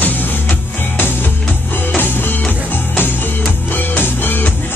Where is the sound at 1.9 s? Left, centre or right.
Left.